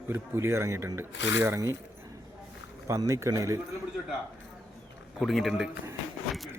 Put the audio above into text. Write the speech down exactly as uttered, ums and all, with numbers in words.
ഒരു പുലി ഇറങ്ങിയിട്ടുണ്ട്. പുലി ഇറങ്ങി പന്നിക്കെണിയിൽ കുടുങ്ങിയിട്ടുണ്ട്.